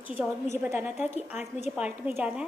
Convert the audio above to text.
चीज़ और मुझे बताना था कि आज मुझे पार्टी में जाना है।